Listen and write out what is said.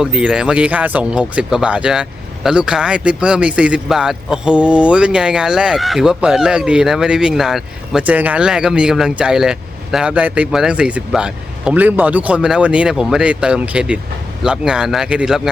คดีเลย เมื่อกี้ค่าส่ง 60 กว่าบาทใช่ไหมแล้วลูกค้าให้ทิปเพิ่มอีก 40 บาท โอ้โห เป็นไงงานแรก ถือว่าเปิดเลิกดีนะ ไม่ได้วิ่งนาน มาเจองานแรกก็มีกำลังใจเลยนะครับ ได้ทิปมาตั้ง 40 บาท ผมลืมบอกทุกคนไปนะวันนี้เนี่ยผมไม่ได้เติมเครดิตรับงานนะ เครดิตรับงาน